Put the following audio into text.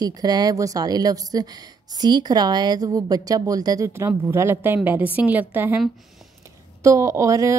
सीख रहा है, वो सारे लफ्ज़ सीख रहा है, तो वो बच्चा बोलता है तो इतना बुरा लगता है, एम्बेरसिंग लगता है। तो और।